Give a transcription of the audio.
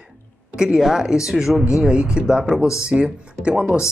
Criar esse joguinho aí que dá para você ter uma noção.